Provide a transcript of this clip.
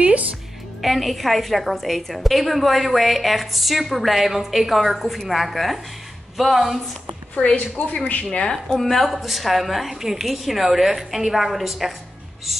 En ik ga even lekker wat eten. Ik ben by the way echt super blij, want ik kan weer koffie maken. Want voor deze koffiemachine, om melk op te schuimen, heb je een rietje nodig. En die waren we dus echt